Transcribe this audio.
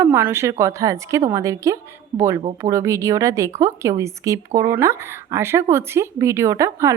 মানুষের কথা আজকে তোমাদেরকে বলবো। পুরো ভিডিওটা দেখো, কেউ স্কিপ করো না। আশা করছি ভিডিওটা ভালো।